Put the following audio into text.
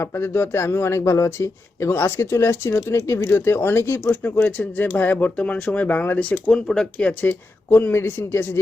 আপনাদের দোয়াতে আমিও অনেক ভালো আছি। এবং আজকে চলে আসছি নতুন একটি ভিডিওতে। অনেকেই প্রশ্ন করেছেন যে ভাইয়া, বর্তমান সময়ে বাংলাদেশে কোন প্রোডাক্টটি আছে, কোন মেডিসিনটি আছে।